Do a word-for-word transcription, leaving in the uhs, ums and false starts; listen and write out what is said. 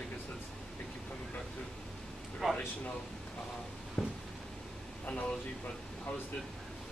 I guess that's, I keep coming back to the Right. relational uh, analogy, but how is the